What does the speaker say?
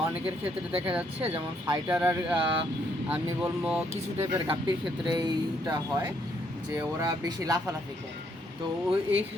অনেকের ক্ষেত্রে দেখা যাচ্ছে যেমন ফাইটার আর আমি বলবো কিছু টাইপের গাপ্পির ক্ষেত্রে এইটা হয় যে ওরা বেশি লাফালাফি করে। তো এই।